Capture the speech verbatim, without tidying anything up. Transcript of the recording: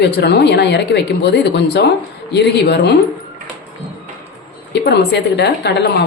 வச்சிடணும். ஏன்னா இறக்கி வைக்கும்போது இது கொஞ்சம் இறுகி வரும். இப்போ நம்ம சேர்த்துக்கிட்ட கடலை மாவு.